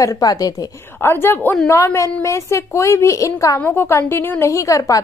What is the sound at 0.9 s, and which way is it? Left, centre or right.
Speech, left.